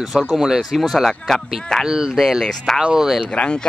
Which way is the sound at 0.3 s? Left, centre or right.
Centre.